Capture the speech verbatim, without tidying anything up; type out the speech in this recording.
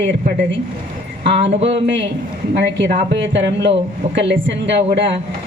ఏర్పడ్డది. ఆ అనుభవమే మనకి రాబోయే తరంలో ఒక లెసన్గా కూడా.